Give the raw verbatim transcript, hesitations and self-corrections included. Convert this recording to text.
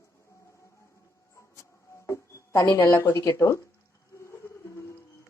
தண்ணி நல்லா கொதிக்கட்டும்.